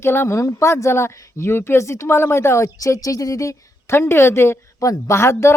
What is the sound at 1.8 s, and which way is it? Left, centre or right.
A woman's voice, left.